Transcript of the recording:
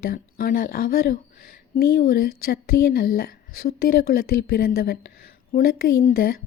ஆனால் அவரோ, நீ ஒரு சத்திரியன் அல்ல, சூத்திர குலத்தில் பிறந்தவன். உனக்கு இந்த